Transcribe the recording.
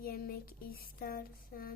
Yemek istersen.